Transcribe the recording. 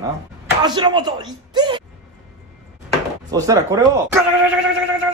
な。足の元いって。そしたらこれをガチャガチャガチャガチャガチャガチャ。